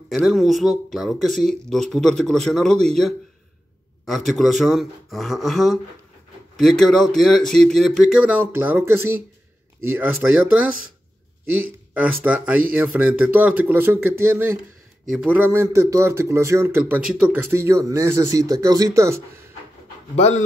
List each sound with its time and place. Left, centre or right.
0.1 s speech: centre
12.2 s speech: centre
20.2 s speech: left